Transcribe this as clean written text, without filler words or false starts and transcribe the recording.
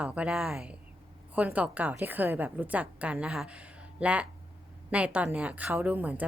ๆก็ได้ คนเก่าๆที่เคยแบบรู้จักกันนะคะ และ ในตอนเนี้ยเขาดูเหมือนจะ